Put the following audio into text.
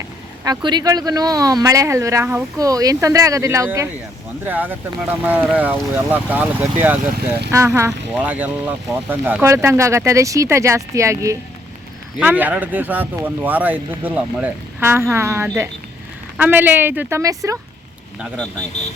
ಆ ಕುರಿಗಳಿಗೂ ಮಳೆ ಅಲ್ವರ, ಅವಕ್ಕೂ ಏನು ತೊಂದರೆ ಆಗೋದಿಲ್ಲ ಅವಕ್ಕೆ? ತೊಂದರೆ ಆಗತ್ತೆ ಮೇಡಮ್, ಅವು ಎಲ್ಲ ಕಾಲು ಗಡ್ಡಿ ಆಗತ್ತೆ. ಹಾಂ ಹಾಂ ಒಳಗೆಲ್ಲ ಕೊಳತಂಗ ಆಗತ್ತೆ. ಕೊಳ್ತಂಗಾಗತ್ತೆ, ಅದೇ ಶೀತ ಜಾಸ್ತಿಯಾಗಿ. ಈಗ 2 ದಿವಸ ಆತು, ಒಂದು ವಾರ ಇದ್ದಿದ್ದಿಲ್ಲ ಮಳೆ. ಹಾಂ ಹಾಂ ಅದೇ. ಆಮೇಲೆ ಇದು ತಮ್ಮ ಹೆಸರು? ನಾಗರಾಜ್ ನಾಯ್ಕ.